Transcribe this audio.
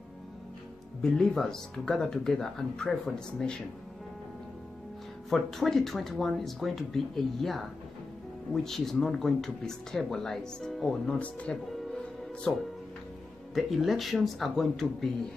Believers to gather together and pray for this nation. For 2021 is going to be a year which is not going to be stabilized or not stable. So the elections are going to be